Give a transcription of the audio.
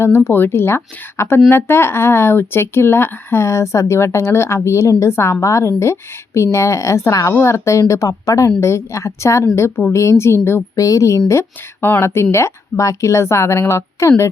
ഒന്നും പോയിട്ടില്ല. അപ്പം ഇന്നത്തെ ഉച്ചയ്ക്കുള്ള സദ്യവട്ടങ്ങൾ അവിയലുണ്ട്, സാമ്പാറുണ്ട്, പിന്നെ സ്രാവ് വറുത്തതുണ്ട്, പപ്പടമുണ്ട്, അച്ചാറുണ്ട്, പുളിയിഞ്ചിയുണ്ട്, ഉപ്പേരിയുണ്ട്, ഓണത്തിന്റെ ബാക്കിയുള്ള സാധനങ്ങളൊക്കെ ഉണ്ട്.